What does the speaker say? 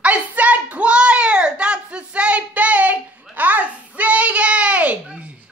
I said choir! That's the same thing as singing!